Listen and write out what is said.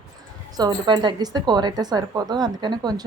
So ఉల్లిపాయలు తగ్గిస్తే కూర అయితే సరిపోదు, అందుకని కొంచెం.